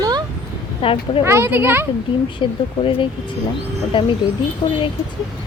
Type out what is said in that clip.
তারপরে ওর জন্য একটা ডিম সেদ্ধ করে রেখেছিলাম, ওটা আমি রেডি করে রেখেছি।